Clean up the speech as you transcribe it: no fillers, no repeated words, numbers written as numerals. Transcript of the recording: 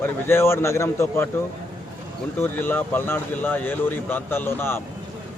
మరి విజయవాడ నగరంతో పాటు గుంటూరు జిల్లా, పల్నాడు జిల్లా, ఏలూరు ఈ ప్రాంతాల్లోన.